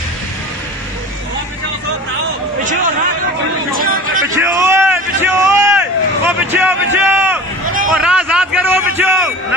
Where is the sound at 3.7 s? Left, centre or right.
Right.